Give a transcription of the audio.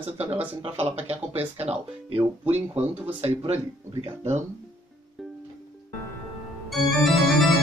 Eu tenho um negocinho pra falar pra quem acompanha esse canal. Eu, por enquanto, vou sair por ali. Obrigadão.